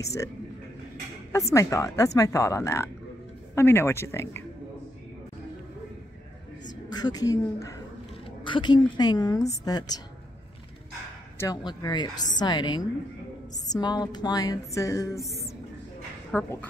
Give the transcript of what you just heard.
It. That's my thought. That's my thought on that. Let me know what you think. So cooking things that don't look very exciting. Small appliances, purple.